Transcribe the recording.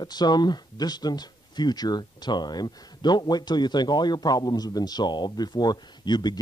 At some distant future time. Don't wait till you think all your problems have been solved before you begin.